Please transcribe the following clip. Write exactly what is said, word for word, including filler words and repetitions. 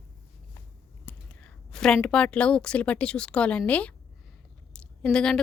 Front పార్ట్లో ఉక్సులు పట్టి చూసుకోవాలండి, ఎందుకంటే.